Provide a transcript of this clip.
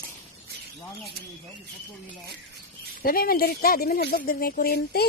Sabi man dirita, di man hadlok diri may kuryente.